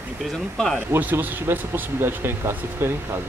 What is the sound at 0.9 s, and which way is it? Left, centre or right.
Speech, right.